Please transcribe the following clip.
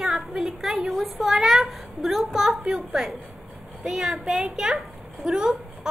यहाँ पे लिखा है use for a group of people, तो यहाँ पे है क्या, ग्रुप।